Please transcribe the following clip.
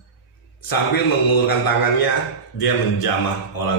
Sambil mengulurkan tangannya, dia menjamah orang.